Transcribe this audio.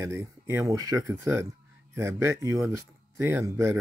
Elmo shook his head. And I bet you understand better.